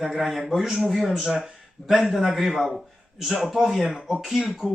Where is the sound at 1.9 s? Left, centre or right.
Centre.